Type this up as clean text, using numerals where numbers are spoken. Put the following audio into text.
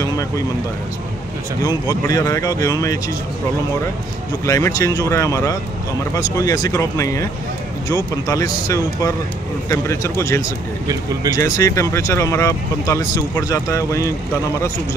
गेहूं में कोई मंदा है इस बार। अच्छा। गेहूं बहुत बढ़िया रहेगा। और गेहूं में एक चीज़ प्रॉब्लम और है, जो क्लाइमेट चेंज हो रहा है हमारा, हमारे पास कोई ऐसी क्रॉप नहीं है जो 45 से ऊपर टेम्परेचर को झेल सके। बिल्कुल बिल्कुल। जैसे ही टेम्परेचर हमारा 45 से ऊपर जाता है, वहीं दाना हमारा सूख।